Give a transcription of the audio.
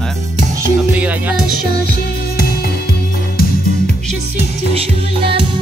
Đấy, âm ly đây nhá. Je suis toujours.